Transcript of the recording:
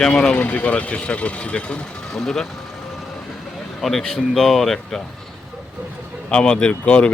ক্যামেরাবন্দি করার চেষ্টা করছি। দেখুন বন্ধুরা, অনেক সুন্দর একটা আমাদের গর্ব।